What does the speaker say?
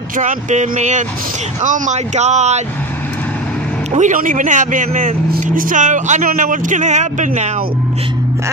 Trump in, man. Oh my God. We don't even have him in. So I don't know what's going to happen now.